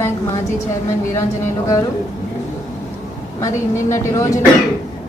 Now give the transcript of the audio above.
Bank మాజీ chairman Veeranjaneyulu గారు. మరి నిన్నటి రోజున